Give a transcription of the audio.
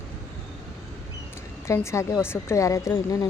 friends, ಹಾಗೆ ಹೊಸಬ್ರು ಯಾರಾದರೂ ಇನ್ನೂ ನನ್ನ